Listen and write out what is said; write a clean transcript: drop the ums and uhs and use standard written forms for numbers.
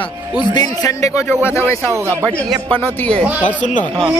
उस दिन संडे को जो हुआ था वैसा होगा, बट ये पनौती है। और सुनना। हाँ।